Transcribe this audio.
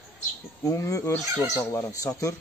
Ümumi örüş torpaqlarını satır.